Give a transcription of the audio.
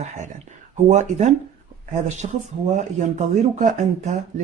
حالا. هو إذن هذا الشخص هو ينتظرك أنت.